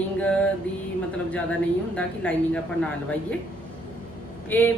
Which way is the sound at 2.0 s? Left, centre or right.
Centre.